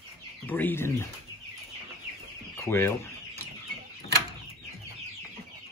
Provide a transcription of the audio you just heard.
Breeding quail.